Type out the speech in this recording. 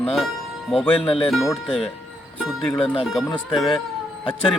ಮೊಬೈಲ್ನಲ್ಲೇ ನೋಡ್ತೇವೆ, ಸುದ್ದಿಗಳನ್ನು ಗಮನಿಸ್ತೇವೆ, ಅಚ್ಚರಿ.